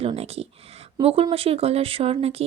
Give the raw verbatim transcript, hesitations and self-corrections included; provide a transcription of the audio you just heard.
নাকি। বকুল মাসির গলার স্বর নাকি।